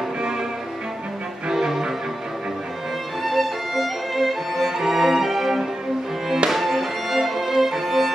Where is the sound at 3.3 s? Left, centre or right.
Centre.